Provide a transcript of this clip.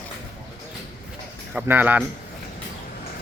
ครับหน้าร้าน